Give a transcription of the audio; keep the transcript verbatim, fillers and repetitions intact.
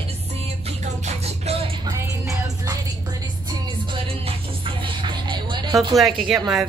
Hopefully I could get my